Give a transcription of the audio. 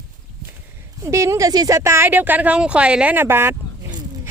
ดินก็สิสไตล์เดียวกันของข่อยแล้วนะบาท